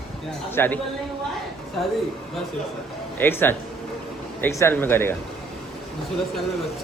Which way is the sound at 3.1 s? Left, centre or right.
Centre.